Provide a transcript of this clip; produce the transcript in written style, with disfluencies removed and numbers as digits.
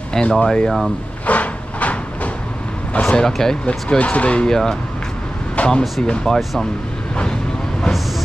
And I said, okay, let's go to the pharmacy and buy some.